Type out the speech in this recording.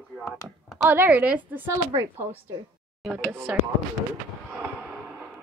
Oh, there it is, the Celebrate poster. With this, sorry.